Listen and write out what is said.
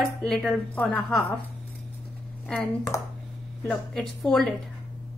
Little on a half, and look, it's folded.